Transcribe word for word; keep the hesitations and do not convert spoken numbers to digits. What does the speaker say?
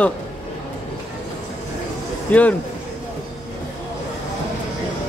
Yun.